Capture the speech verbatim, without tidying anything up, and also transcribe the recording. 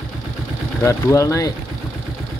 Gradual naik.